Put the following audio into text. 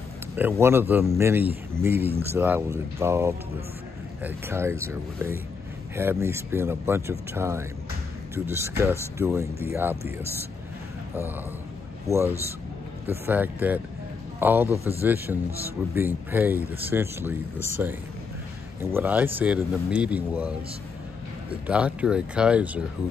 At one of the many meetings that I was involved with at Kaiser, where they had me spend a bunch of time to discuss doing the obvious, was the fact that all the physicians were being paid essentially the same. And what I said in the meeting was, the doctor at Kaiser who